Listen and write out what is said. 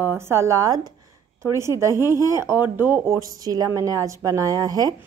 सलाद, थोड़ी सी दही है और 2 ओट्स चीला मैंने आज बनाया है।